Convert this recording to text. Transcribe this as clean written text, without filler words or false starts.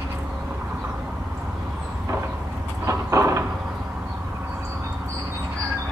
(no speech)